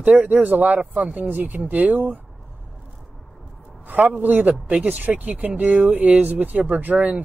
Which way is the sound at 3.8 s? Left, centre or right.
Right.